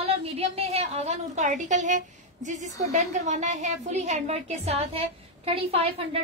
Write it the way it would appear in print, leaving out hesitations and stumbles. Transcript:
और मीडियम में है, आगा नूर का आर्टिकल है। जिस जिसको डन करवाना है, फुली हैंडवर्क के साथ है, 3500।